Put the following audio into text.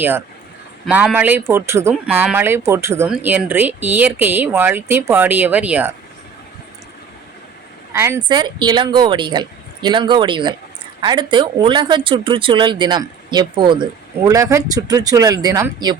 யார்? மாமலை போற்றுதும் மாமலை போற்றுதும் என்று இயற்கையை வாழ்த்தி பாடியவர் யார்? ஆன்சர் இளங்கோவடிகள். இளங்கோவடிகள். அடுத்து உலக சுற்றுச்சூழல் தினம் எப்போது? உலக சுற்றுச்சூழல் தினம்.